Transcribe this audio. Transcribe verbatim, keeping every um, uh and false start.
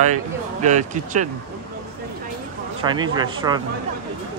The kitchen. Chinese restaurant.